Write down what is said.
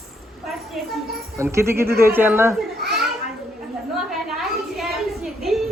500ची. आणि किती किती द्यायचे यांना? दोघांना 250 250.